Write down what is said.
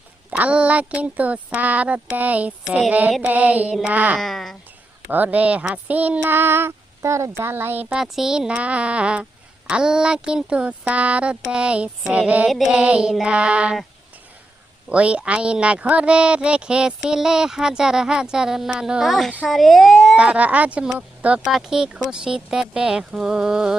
আল্লাহ কিন্তু সার দেয়, ছেড়ে দেয় না। ওরে হাসিনা, তোর জ্বালাই বাঁচি না, আল্লাহ কিন্তু সার দেয়, ছেড়ে দেয় না। ওই আয়না ঘরে রেখেছিলে হাজার হাজার মানুষ, আহারে, তারা আজ মুক্ত পাখি খুশিতে বেহুশ।